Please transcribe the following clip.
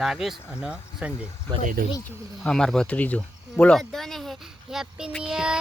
નાગેશ અને સંજય બતાવી દઉં. અમાર ભત્રીજો, બોલો. બધાને happy new year.